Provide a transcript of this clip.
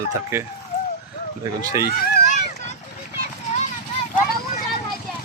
থাকে। দেখুন সেই।